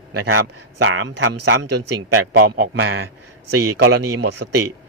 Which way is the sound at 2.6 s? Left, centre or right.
Right.